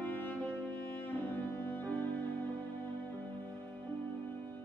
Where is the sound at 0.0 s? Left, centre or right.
Left.